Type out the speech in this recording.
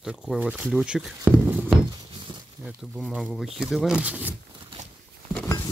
Такой вот ключик. Эту бумагу выкидываем.